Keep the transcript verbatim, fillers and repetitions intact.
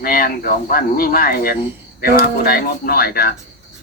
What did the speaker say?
แม่นสองพันมีมาให้เห็น แต่ว่าผู้ใดงบน้อยก็